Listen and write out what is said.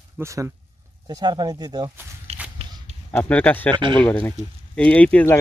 বুঝছেন? সার পানি দিয়ে দাও। আপনার কাজ শেষ মঙ্গলবারে নাকি? এই পেঁয়াজ।